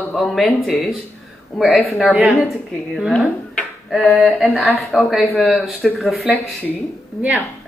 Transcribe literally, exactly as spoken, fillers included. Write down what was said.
Het moment is om weer even naar Ja. binnen te keren. Mhm. Uh, en eigenlijk ook even een stuk reflectie. Ja.